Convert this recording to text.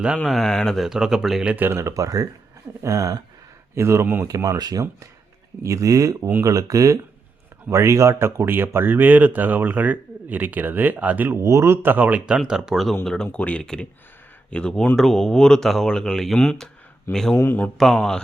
தான் எனது தொடக்கப் பள்ளிகளை தேர்ந்தெடுப்பார்கள். இது ரொம்ப முக்கியமான விஷயம். இது உங்களுக்கு வழிகாட்டக்கூடிய பல்வேறு தகவல்கள் இருக்கிறது. அதில் ஒரு தகவலைத்தான் தற்பொழுது உங்களிடம் கூறியிருக்கிறேன். இதுபோன்று ஒவ்வொரு தகவல்களையும் மிகவும் நுட்பமாக.